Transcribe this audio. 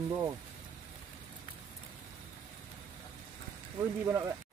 Ôi, đi bên nọ.